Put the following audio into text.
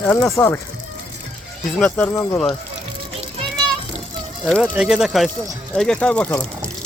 Eline sağlık. Hizmetlerinden dolayı. Bitti mi? Evet, Ege'de kaysın. Ege kay bakalım.